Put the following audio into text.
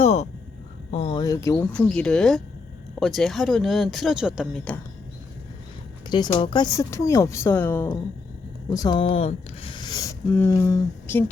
여기 온풍기를 어제 하루는 틀어주었답니다. 그래서 가스통이 없어요. 우선 빈.